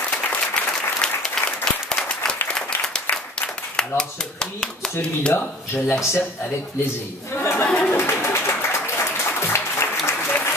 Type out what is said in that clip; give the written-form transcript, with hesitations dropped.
Alors ce prix, celui-là, je l'accepte avec plaisir.